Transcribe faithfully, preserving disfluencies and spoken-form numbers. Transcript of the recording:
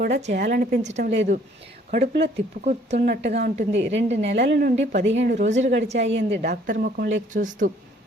కూడా చేయాలనిపించటం లేదు. కడుపులో తిప్పుకుతున్నట్టుగా ఉంటుంది. రెండు నెలల నుండి పదిహేను రోజులు గడిచాయి అంది డాక్టర్ ముఖంలోకి చూస్తూ.